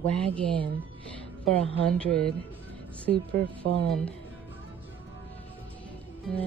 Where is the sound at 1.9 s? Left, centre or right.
Centre.